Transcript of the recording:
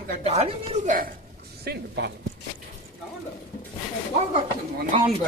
誰見るか。せんだバカ。なんだバカってのはなんだ。